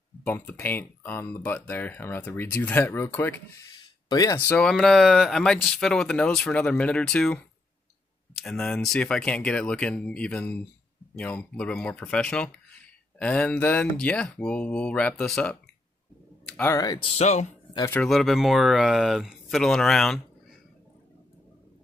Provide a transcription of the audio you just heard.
Bumped the paint on the butt there. I'm gonna have to redo that real quick. But yeah, so I might just fiddle with the nose for another minute or two, and then see if I can't get it looking even, you know, a little bit more professional. And then, yeah, we'll wrap this up. All right, so after a little bit more fiddling around,